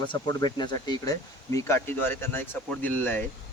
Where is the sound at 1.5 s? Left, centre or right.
Left.